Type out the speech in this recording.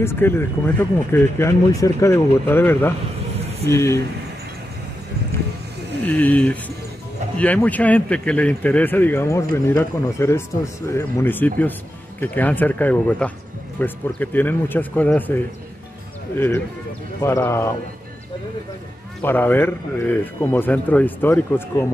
Es que les comento como que quedan muy cerca de Bogotá de verdad y hay mucha gente que le interesa, digamos, venir a conocer estos municipios que quedan cerca de Bogotá, pues porque tienen muchas cosas para ver, como centros históricos,